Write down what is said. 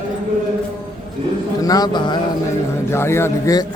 ဓနသဟာယနိုင်ငံဒါတွေကတကယ်။